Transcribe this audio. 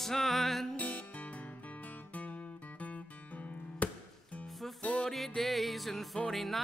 Sun for 40 days and 40 nights.